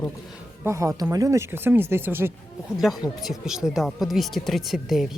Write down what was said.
Багато малюночків. Це, мені здається, вже для хлопців пішли, да, по 239.